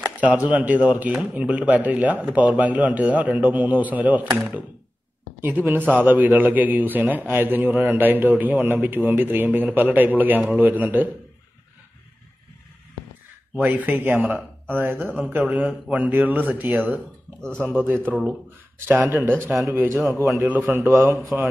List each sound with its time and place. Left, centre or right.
0.2 s a man's voice: right
5.4 s a man's voice: right
13.6 s a man's voice: right
17.4 s speech: centre
17.7 s a man's voice: right
20.9 s a man's voice: right